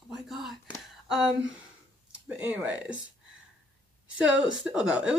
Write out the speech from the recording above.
Oh my god. But anyways, so still though, it